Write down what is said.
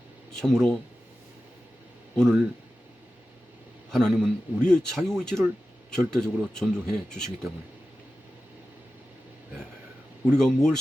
참으로 오늘 하나님은 우리의 자유의지를 절대적으로 존중해 주시기 때문에 우리가 무엇을